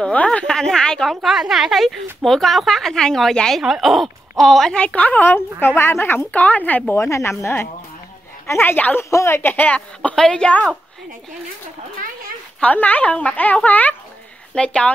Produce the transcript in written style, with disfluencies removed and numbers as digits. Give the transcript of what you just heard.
Anh hai còn không có, anh hai thấy muội có áo khoác, anh hai ngồi dậy hỏi ồ ồ anh hai có không? Còn ba nói không có, anh hai buồn, anh hai nằm nữa rồi. Anh hai giận luôn rồi kìa. Ôi đi vô. Thoải mái hơn mặc áo khoác. Này tròn.